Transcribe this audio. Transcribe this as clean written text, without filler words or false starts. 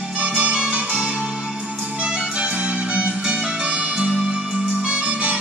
(no speech)